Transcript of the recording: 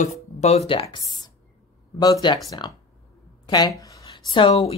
Both decks. Both decks now. Okay. So